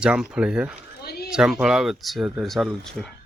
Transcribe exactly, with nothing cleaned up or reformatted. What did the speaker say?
જામફળ છે, જામફળ આવે જ છે અત્યારે, ચાલુ જ છે.